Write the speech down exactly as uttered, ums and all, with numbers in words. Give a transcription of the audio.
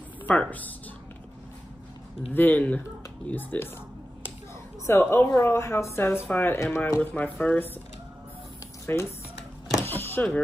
first, then use this. So overall, how satisfied am I with my first face sugar?